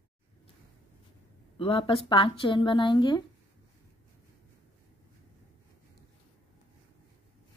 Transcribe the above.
वापस 5 चेन बनाएंगे।